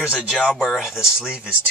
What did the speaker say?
Here's a job where the sleeve is